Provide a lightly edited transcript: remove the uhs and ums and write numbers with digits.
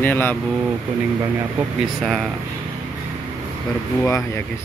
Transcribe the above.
Ini labu kuning Bang Yakub bisa berbuah ya guys.